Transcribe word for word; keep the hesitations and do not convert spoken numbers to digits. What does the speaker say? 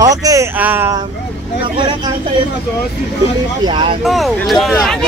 Okay, um, the correct answer is Philippians. Oh, wow.